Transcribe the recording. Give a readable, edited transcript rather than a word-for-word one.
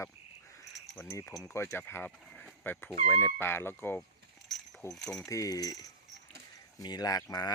วันนี้ผมก็จะพาไปผูกไว้ในป่าแล้วก็ ผูกตรงที่ มีรากไม้